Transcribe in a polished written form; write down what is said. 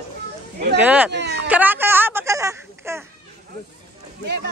Good. Kera ke apa ke?